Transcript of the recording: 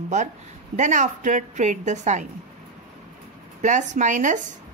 Then after trade the sign, plus minus.